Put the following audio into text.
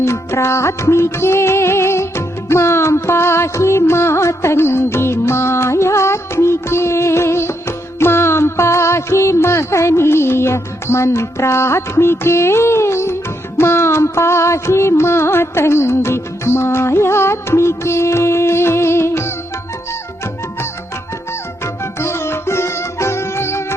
ಮಂತ್ರಾತ್ಮಿಕೆ ಮಾಂ ಪಾಹಿ ಮಾತಂಗಿ ಮಾಯಾತ್ಮಿಕೆ ಮಾಂ ಪಾಹಿ ಮಹನೀಯ ಮಂತ್ರಾತ್ಮಿಕೆ ಮಾಂ ಪಾಹಿ ಮಾತಂಗಿ ಮಾಯಾತ್ಮಿಕೆ.